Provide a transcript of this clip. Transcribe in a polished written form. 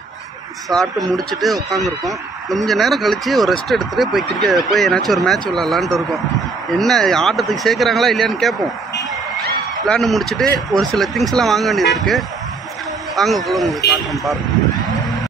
சாப்பிட்டு முடிச்சுட்டு உட்காந்துருக்கோம். கொஞ்சம் நேரம் கழித்து ஒரு ரெஸ்ட் எடுத்துகிட்டு போய் கிரிக்கெட் போய் ஏதாச்சும் ஒரு மேட்ச் விளாட்லான்ட்டு இருக்கோம். என்ன ஆட்டத்துக்கு சேர்க்குறாங்களா இல்லையான்னு கேட்போம். விளாண்டு முடிச்சுட்டு ஒரு சில திங்ஸ்லாம் வாங்க வேண்டியது இருக்குது. வாங்கக்குள்ள உங்களுக்கு காட்டுறோம் பாருங்க.